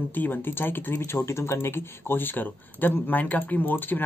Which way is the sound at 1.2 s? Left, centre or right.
Left.